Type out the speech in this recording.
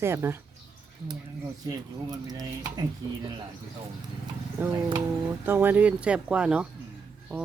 แซ่บนะ มันก็เสียอยู่มันไม่ได้ขี้นั่นหลายที่เขา โอ้ต้องว่าเรื่อนแซ่บกว่าเนาะ อืม อ๋อ